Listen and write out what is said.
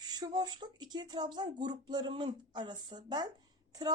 Şu boşluk ikili trabzan gruplarımın arası. Ben